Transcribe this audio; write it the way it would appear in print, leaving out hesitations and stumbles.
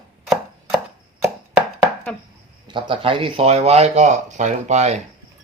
ครับตะไคร้ที่ซอยไว้ก็ใส่ลงไป